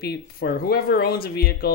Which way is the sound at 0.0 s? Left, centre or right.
Left.